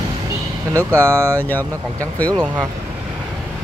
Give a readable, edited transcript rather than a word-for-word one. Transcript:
Cái nước nhôm nó còn trắng phiếu luôn ha.